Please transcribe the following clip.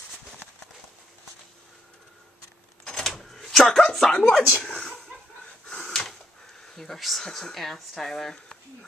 Chicken sandwich! You are such an ass, Tyler.